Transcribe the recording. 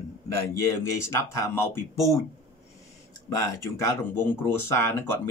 ដែលនិយាយងាយស្ដាប់ថាមកពីពូជបាទជួនកាលរង្វង់គ្រួសារហ្នឹងគាត់។